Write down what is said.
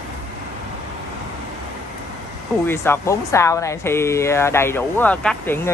Khu resort 4 sao này thì đầy đủ các tiện nghi.